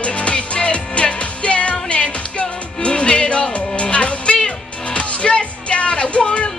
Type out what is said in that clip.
If we just get down and go lose it all. I feel stressed out. I wanna.